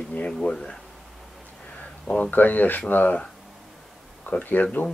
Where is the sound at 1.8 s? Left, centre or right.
Left.